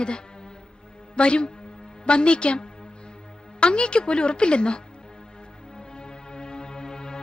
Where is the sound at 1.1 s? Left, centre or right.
Left.